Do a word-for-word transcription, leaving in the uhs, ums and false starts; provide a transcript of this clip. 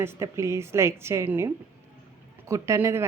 నచ్చితే please like చేయండి. కుట్టు అనేది.